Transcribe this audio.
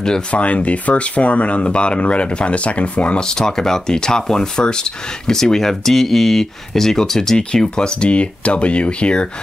Defined the first form, and on the bottom in red I've defined the second form. Let's talk about the top one first. You can see we have dE is equal to dQ plus dW here.